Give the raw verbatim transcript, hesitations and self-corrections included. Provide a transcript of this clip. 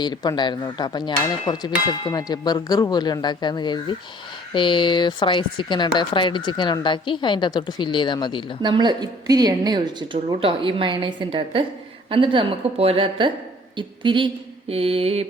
ഇരിപ്പുണ്ടായിരുന്നു കേട്ടോ. അപ്പം ഞാൻ കുറച്ച് പീസ് എടുത്ത് മറ്റേ ബർഗർ പോലെ ഉണ്ടാക്കാമെന്ന് കരുതി fry chicken fried chicken ഉണ്ടാക്കി അതിന്റെ അകത്തോട്ട് ഫില്ല് ചെയ്താൽ മതിയല്ലോ. നമ്മൾ ഇത്തിരി എണ്ണ ഒഴിച്ചിട്ടുള്ളൂ കേട്ടോ ഈ മയണൈസിന്റെ അകത്ത്. എന്നിട്ട് നമുക്ക് പോരാത്ത ഇത്തിരി ഈ.